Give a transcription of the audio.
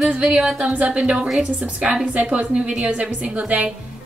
This video a thumbs up and don't forget to subscribe because I post new videos every single day.